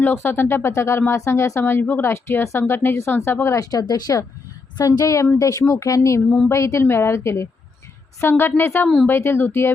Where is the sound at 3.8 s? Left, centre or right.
Left.